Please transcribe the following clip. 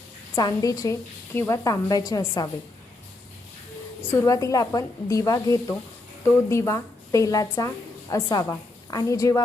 चांदीचे किंवा तांब्याचे असावे. सुरुवातीला आपण दिवा घेतो, तो दिवा तेलाचा असावा आणि जेव्हा.